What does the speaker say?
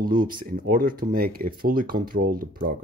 Loops in order to make a fully controlled program.